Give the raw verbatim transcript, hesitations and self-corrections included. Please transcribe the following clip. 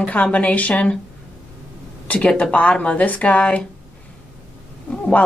combination to get the bottom of this guy. While